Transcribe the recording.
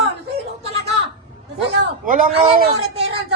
Nasa iyo talaga. Nasa iyo. Wala nga. Ayan o, reference.